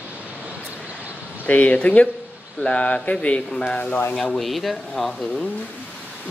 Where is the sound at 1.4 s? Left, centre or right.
Left; by 4.4 s centre.